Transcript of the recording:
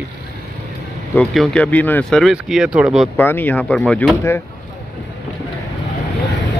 तो क्योंकि अभी इन्होंने सर्विस की है, थोड़ा बहुत पानी यहाँ पर मौजूद है।